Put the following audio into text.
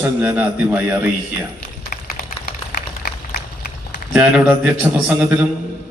ഞാൻ ആദ്യമായി അറിയിക്കുകയാണ്. ഞാനിവിടെ അധ്യക്ഷ പ്രസംഗത്തിലും